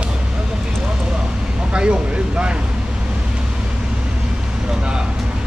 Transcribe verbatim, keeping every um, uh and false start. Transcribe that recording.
我该用的，你毋知。